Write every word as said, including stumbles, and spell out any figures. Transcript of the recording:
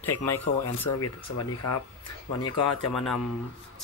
Tech Micro and Service สวัสดีครับ วันนี้ก็จะมานำ